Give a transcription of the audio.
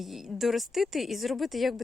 Доростити і зробити якби.